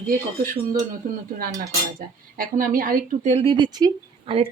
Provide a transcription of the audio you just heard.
দিয়ে কত সুন্দর নতুন নতুন রান্না করা যায়। এখন আমি আরেকটু তেল দিয়ে দিচ্ছি, আরেক।